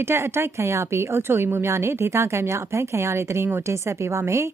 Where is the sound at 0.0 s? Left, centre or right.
Right.